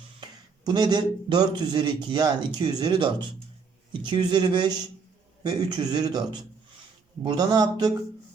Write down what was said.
Bu nedir? 4 üzeri 2 yani 2 üzeri 4. 2 üzeri 5 ve 3 üzeri 4. Burada ne yaptık?